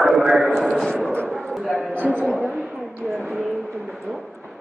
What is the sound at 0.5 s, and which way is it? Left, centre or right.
A man's voice, centre.